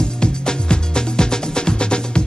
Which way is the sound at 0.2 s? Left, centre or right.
Left.